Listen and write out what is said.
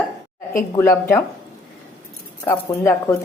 एक गुलाबजाम कापून दाखवते.